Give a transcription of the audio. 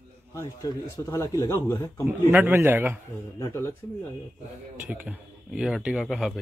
हाँ, इसमें तो हालांकि लगा हुआ है कंप्लीट। नट मिल जाएगा, नट अलग से मिल जाएगा आपको। ठीक है, ये अर्टिगा का हब है।